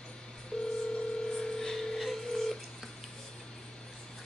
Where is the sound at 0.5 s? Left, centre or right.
Left.